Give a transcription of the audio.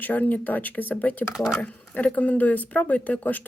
Чорні точки, забиті пори. Рекомендую, спробуйте, коштує.